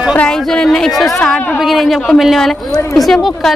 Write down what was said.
Price जो है 160 रुपये की रेंज आपको मिलने वाला है। इसमें आपको।